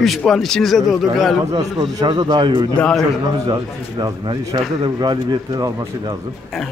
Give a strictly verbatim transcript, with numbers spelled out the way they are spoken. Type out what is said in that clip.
üç puan içinize doğdu galiba. Pazarspor dışarıda daha iyi oynuyor. Daha iyi. Çözmemiz lazım. Yani içeride de bu galibiyetleri alması lazım.